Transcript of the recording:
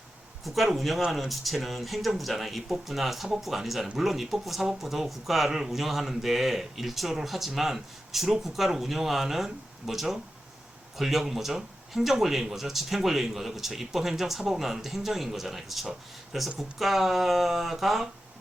국가를 운영하는 주체는 행정부잖아요. 입법부나 사법부가 아니잖아요. 물론 입법부, 사법부도 국가를 운영하는데 일조를 하지만 주로 국가를 운영하는 뭐죠? 권력은 뭐죠? 행정 권력인 거죠. 집행 권력인 거죠. 그렇죠? 입법, 행정, 사법으로 나누는데 행정인 거잖아요. 그렇죠? 그래서 국가가